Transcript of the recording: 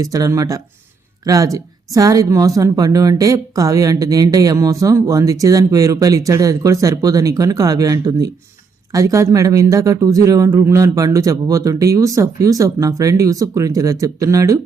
ఇస్తాడనమాట. Raj, sir ఇది మోసం అని పండు అంటే కావ్య అంటుంది. ఏంటయ్యా మోసం, 100 ఇచ్చేదానికి 1000 రూపాయలు ఇచ్చాడు, అది కూడా సరిపోదా నీకు అని కావ్య అంటుంది. అది కాదు మేడం, ఇందాక 201 రూమ్లో అని పండు చెప్పబోతుంటే యూసఫ్ నా ఫ్రెండ్ యూసఫ్ గురించి కదా చెప్తున్నాడు.